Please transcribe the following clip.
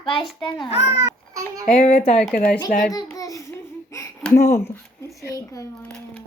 Baştan oynayalım. Evet arkadaşlar. Bekle, dur dur. Ne oldu? Şey koymayı.